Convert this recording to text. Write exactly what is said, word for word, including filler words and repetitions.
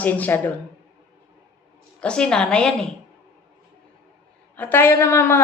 Pasensya doon. Kasi nanay yan eh. At tayo naman mga